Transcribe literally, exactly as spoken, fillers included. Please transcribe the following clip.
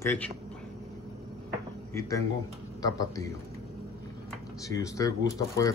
Ketchup. Y tengo Tapatío. Si usted gusta puede